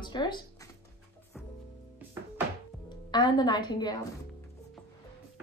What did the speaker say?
Monsters and The Nightingale.